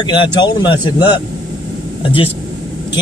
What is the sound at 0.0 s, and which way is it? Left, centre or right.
Speech, centre.